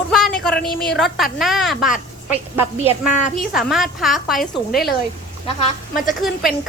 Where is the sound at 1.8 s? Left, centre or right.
Left.